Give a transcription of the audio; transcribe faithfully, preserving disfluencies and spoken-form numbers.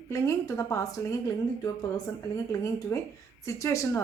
Clinging to the past അല്ലെങ്കിൽ clinging to A person അല്ലെങ്കിൽ clinging to A situation എന്ന്.